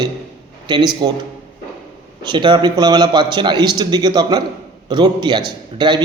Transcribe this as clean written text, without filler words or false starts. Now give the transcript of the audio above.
Tennis court, সেটা আপনি খোলামেলা পাচ্ছেন। আর ইস্টের দিকে তো আপনার রোডটি আছে, ড্রাইভিং।